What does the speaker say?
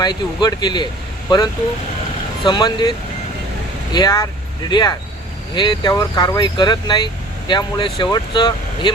माहिती उघड केली आहे, परंतु संबंधित AR DDR हे त्यावर कारवाई करत नाही. त्यामुळे शेवटचं हे.